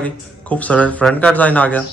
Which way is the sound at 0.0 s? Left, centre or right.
Centre.